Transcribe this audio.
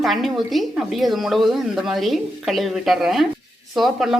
தண்ணி ஊற்றி அப்படியே அது முழுவதும் இந்த மாதிரி கழுவி விட்டுறேன். சோப்பெல்லாம்.